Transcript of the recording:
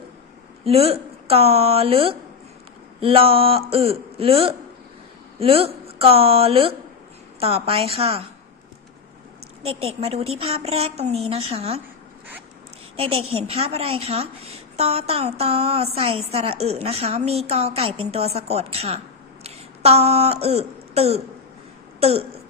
ลึกอลึก ลออึลึ ลึกอลึก ต่อไปค่ะ เด็กๆมาดูที่ภาพแรกตรงนี้นะคะ เด็กๆเห็นภาพอะไรคะตอเต่าตอใส่สระอึนะคะ มีกอไก่เป็นตัวสะกดค่ะ ตออึตึ ตึ